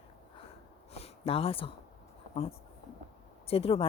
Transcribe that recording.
나와서 제대로.